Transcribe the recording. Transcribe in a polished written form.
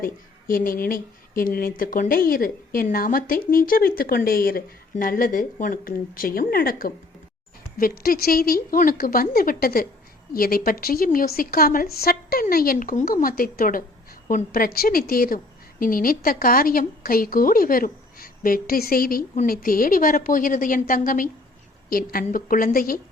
என்னை நினை, என் நினைத்து கொண்டே இரு. என் நாமத்தை நீ ஜபித்துக் கொண்டே இரு. நல்லது உனக்கு நிச்சயம் நடக்கும். வெற்றி செய்தி உனக்கு வந்து விட்டது. எதை பற்றியும் யோசிக்காமல் சட்டென்ன என் குங்குமத்தை தொடு. உன் பிரச்சனை தீரும். நீ நினைத்த காரியம் கைகூடி வரும். வெற்றி செய்தி உன்னை தேடி வரப்போகிறது என் தங்கமே, என் அன்பு குழந்தையே.